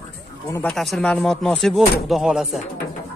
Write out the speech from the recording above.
Buni batafsil ma'lumot nasib bo'ldi, xudo xolasa.